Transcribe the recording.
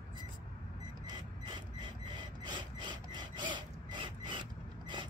(no speech)